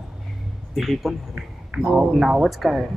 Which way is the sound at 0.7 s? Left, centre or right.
Centre.